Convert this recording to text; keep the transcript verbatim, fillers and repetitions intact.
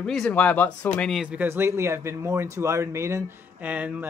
The reason why I bought so many is because lately I've been more into Iron Maiden, and